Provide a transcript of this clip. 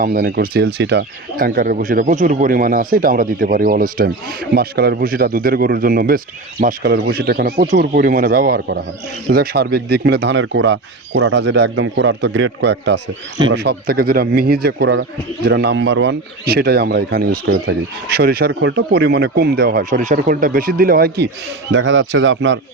আমদানি করছি। এলসিটা অ্যাঙ্কারের ভুসিটা প্রচুর পরিমাণে আছে, এটা আমরা দিতে পারি অলওয়েজ টাইম। মাসকালের ভুসিটা দুধের গরুর জন্য বেস্ট। মাসকালের ভুসিটা এখানে প্রচুর পরিমাণে ব্যবহার করা হয়। তো যাক, সার্বিক দিক মিলে ধানের কোড়াটা যেটা একদম কোড়ার তো গ্রেড কয়েকটা আছে, আমরা সব থেকে যেটা মিহি যে কোড়া, যেটা নাম্বার 1, সেটাই আমরা এখানে ইউজ করে থাকি। সরিষার খোলটা পরিমাণে কম দেওয়া হয়। সরিষার খোলটা বেশি দিলে হয় কি, দেখা যাচ্ছে যে আপনার